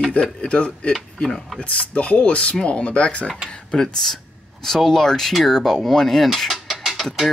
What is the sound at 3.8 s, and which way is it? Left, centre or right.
Speech, centre.